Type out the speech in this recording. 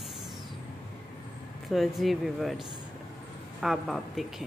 तो जी व्यूअर्स, अब आप देखें।